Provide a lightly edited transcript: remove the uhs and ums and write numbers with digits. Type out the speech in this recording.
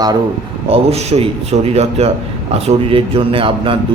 কারোর অবশ্যই শরীরের জন্যে আপনার।